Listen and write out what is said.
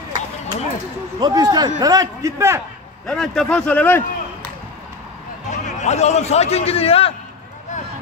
Top işte. Levent gitme. Levent defansa Levent. Hadi oğlum sakin gidin ya.